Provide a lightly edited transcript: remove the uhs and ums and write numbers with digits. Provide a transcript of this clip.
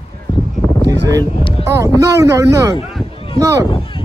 He's in. Oh, no, no, no. No.